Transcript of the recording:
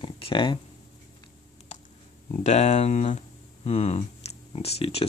Okay. Then, let's see, just